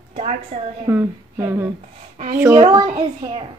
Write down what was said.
Dark, so here. And your one is here.